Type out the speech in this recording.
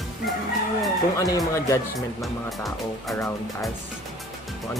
Kung ano yung mga judgment ng mga tao around us, kung ano.